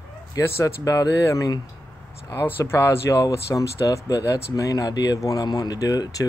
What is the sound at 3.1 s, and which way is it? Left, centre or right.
Speech, left.